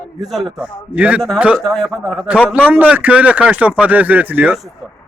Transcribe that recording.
150 ton. Benden hariç daha yapan arkadaşlarımız Toplamda köyde kaç ton patates üretiliyor? 500 ton.